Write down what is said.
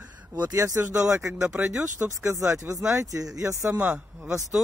Вот, я все ждала, когда пройдет, чтобы сказать. Вы знаете, я сама в восторге.